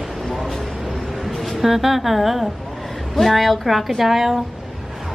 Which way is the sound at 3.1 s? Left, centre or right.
Centre.